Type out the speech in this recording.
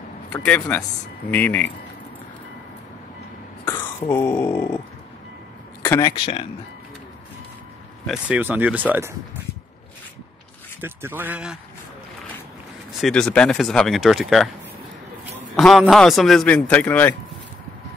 Forgiveness, meaning, connection. Let's see what's on the other side. See, there's the benefits of having a dirty car. Oh no, somebody's been taken away.